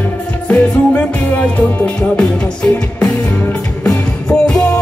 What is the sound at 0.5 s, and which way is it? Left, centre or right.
Music, centre.